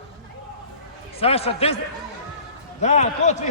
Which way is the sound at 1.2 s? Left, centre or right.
Centre.